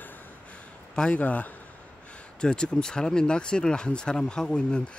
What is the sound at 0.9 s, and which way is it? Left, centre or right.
Speech, centre.